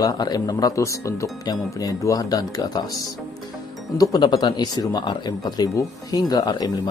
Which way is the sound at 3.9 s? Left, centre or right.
Left.